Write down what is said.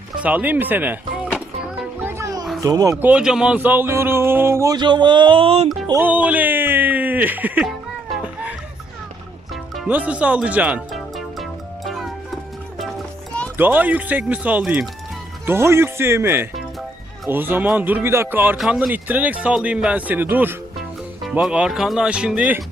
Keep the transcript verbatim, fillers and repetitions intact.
Sallayayım mı seni? Evet, kocaman. Tamam, kocaman sallıyorum. Kocaman. Oley. Nasıl sallayacaksın? Daha yüksek mi sallayayım? Daha yükseğe mi? O zaman dur bir dakika, arkandan ittirerek sallayayım ben seni, dur. Bak arkandan şimdi.